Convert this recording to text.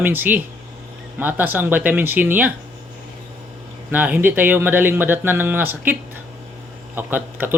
C. Mataas ang vitamin C niya na hindi tayo madaling madatnan ng mga sakit. O, katulad